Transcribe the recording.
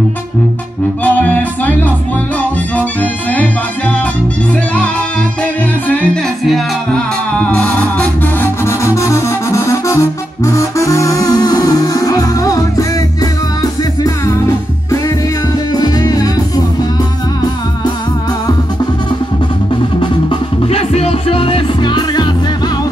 Por eso en los pueblos donde se pasea, se la tenía sentenciada. La noche que lo asesinaron, tenía de vela su amada. 18 descargas de